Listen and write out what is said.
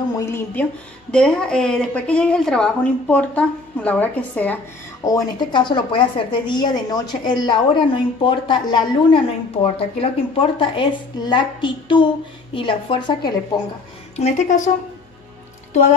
Muy limpio. Después que llegues al trabajo, no importa la hora que sea, o en este caso lo puedes hacer de día, de noche, en la hora no importa, la luna no importa. Aquí lo que importa es la actitud y la fuerza que le ponga. En este caso, tú